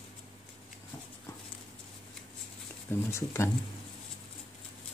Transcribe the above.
Kita masukkan.